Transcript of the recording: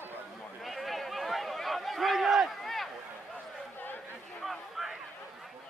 Swing it!